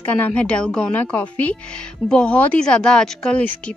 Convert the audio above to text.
का नाम है डेलगोना कॉफ़ी। बहुत ही ज़्यादा आजकल इसकी